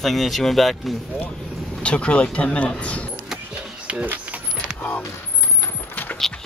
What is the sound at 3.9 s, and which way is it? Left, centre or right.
Vehicle, right.